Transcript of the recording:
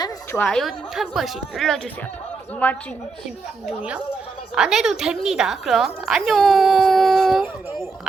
좋아요 한 번씩 눌러주세요. 맞춘 안 해도 됩니다. 그럼 안녕.